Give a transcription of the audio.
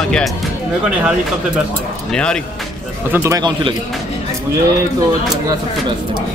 क्या है? मेरे को निहारी सबसे बेस्ट लगी। निहारी? हसन तुम्हें कौन सी लगी? मुझे तो चरगा सबसे बेस्ट लगी।